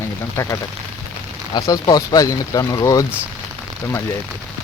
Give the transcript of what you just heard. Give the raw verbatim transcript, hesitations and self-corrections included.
एकदम टकाटक. असाच पाऊस पाहिजे मित्रांनो रोज, तर मजा येते.